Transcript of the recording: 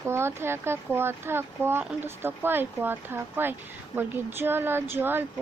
ক থাকা কথা, ক অন্তস্থ কয়, কথা কয়। বর্গীয় জল জল।